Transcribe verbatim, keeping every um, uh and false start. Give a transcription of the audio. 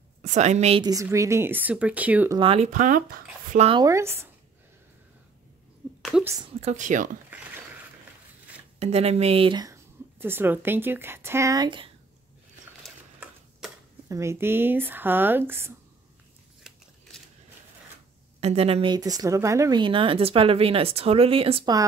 So I made these really super cute lollipop flowers. Oops, look how cute. And then I made this little thank you tag. I made these hugs. And then I made this little ballerina. And this ballerina is totally inspired.